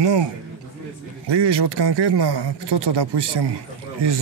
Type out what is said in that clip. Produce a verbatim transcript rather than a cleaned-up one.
Ну, видишь, вот конкретно кто-то, допустим, из